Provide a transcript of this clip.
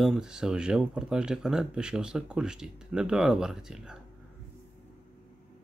ما تنساوش j'aime و partage للقناة باش يوصلك كل جديد. نبدأ على بركة الله.